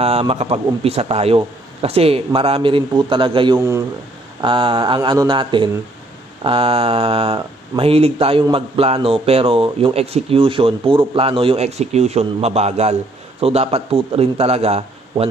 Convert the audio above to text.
Makapag-umpisa tayo. Kasi marami rin po talaga yung ang ano natin, mahilig tayong magplano pero yung execution, puro plano, yung execution mabagal. So dapat po rin talaga one